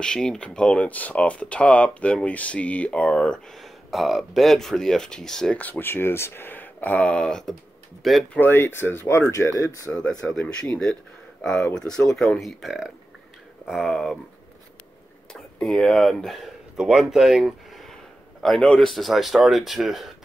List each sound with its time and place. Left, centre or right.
0.0 s speech: centre
3.5 s speech: centre
5.6 s speech: left; by 8.3 s centre
8.3 s speech: left
9.3 s speech: left
10.5 s speech: centre
15.3 s speech: centre
16.7 s speech: centre
18.6 s speech: centre